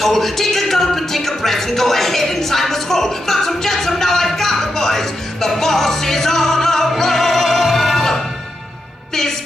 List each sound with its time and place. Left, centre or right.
0.0 s music: centre